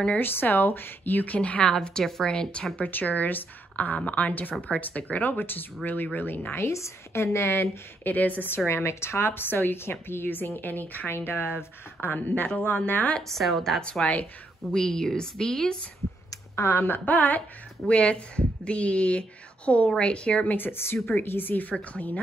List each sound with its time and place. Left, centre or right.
0.2 s a woman's voice: left
1.8 s a woman's voice: centre
2.7 s a woman's voice: left
6.5 s a woman's voice: left
8.0 s a woman's voice: left
8.5 s a woman's voice: left
11.1 s a woman's voice: left
13.3 s a woman's voice: centre
16.5 s a woman's voice: left
17.0 s a woman's voice: left
17.8 s speech: left
20.5 s a woman's voice: left
21.6 s speech: left